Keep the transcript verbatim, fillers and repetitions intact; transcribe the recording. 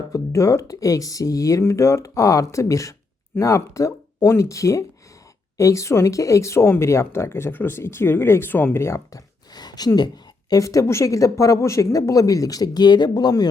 dört eksi yirmi dört artı bir. Ne yaptı? on iki eksi on iki eksi on bir yaptı arkadaşlar. Şurası iki virgül eksi on bir yaptı. Şimdi F'te bu şekilde parabol şeklinde bulabildik. İşte G'de bulamıyoruz.